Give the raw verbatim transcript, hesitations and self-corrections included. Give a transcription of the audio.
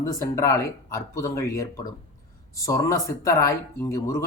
சென்றாலே அற்புதங்கள் ஏற்படும். சொர்ண சித்தராய் இங்கு முருகன்.